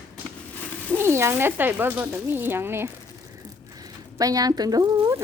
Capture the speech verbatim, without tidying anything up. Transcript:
มีอหย่างแหน่ใต้เบาะรถน่ะมีอหย่างแหน่ ไปย่างตึงโดด